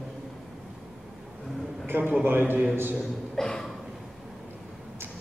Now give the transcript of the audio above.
A couple of ideas here.